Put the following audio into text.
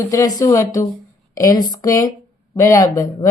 સૂત્ર શું હતું? એલ સ્ક્વેર બરાબર.